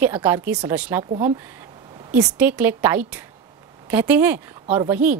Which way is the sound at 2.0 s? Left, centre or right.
Centre.